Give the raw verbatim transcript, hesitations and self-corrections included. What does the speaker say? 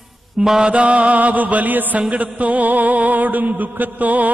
മാതാവ് വലിയ സങ്കടത്തോടും ദുഃഖത്തോടും.